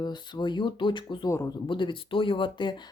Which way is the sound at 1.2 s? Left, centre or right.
Left.